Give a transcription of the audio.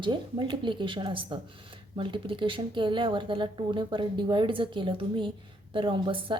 म्हणजे मल्टिप्लिकेशन असतं. मल्टिप्लिकेशन केल्यावर त्याला टूने परत डिवाईड जर केलं तुम्ही, तर रॉम्बसचा.